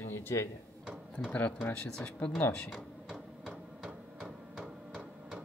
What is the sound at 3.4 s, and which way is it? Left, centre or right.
Hammer, centre.